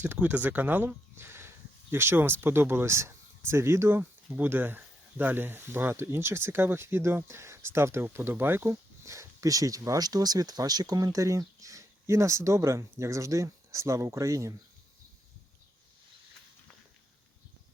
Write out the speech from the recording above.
Слідкуйте за каналом. Якщо вам сподобалось це відео, буде далі багато інших цікавих відео. Ставте вподобайку, пишіть ваш досвід, ваші коментарі. І на все добре, як завжди, слава Україні!